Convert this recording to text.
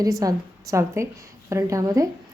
तरी चालते, कारण त्यामध्ये.